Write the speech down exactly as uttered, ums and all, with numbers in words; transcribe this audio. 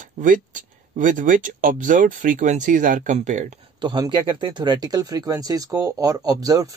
which with which observed frequencies are compared. तो हम क्या करते हैं, थ्योरेटिकल फ्रीक्वेंसीज को और ऑब्जर्व्ड।